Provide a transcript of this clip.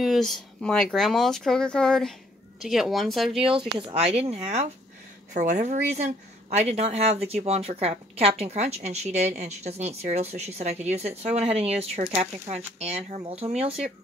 Use my grandma's Kroger card to get one set of deals because I didn't have, for whatever reason, I did not have the coupon for Captain Crunch, and she did, and she doesn't eat cereal, so she said I could use it. So I went ahead and used her Captain Crunch and her Malt-O-Meal.